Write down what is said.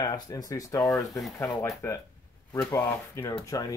Past, NCStar has been kind of like that rip-off, you know, Chinese.